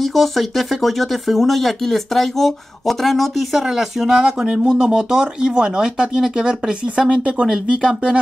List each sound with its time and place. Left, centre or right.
0.0 s speech: centre
3.6 s speech: centre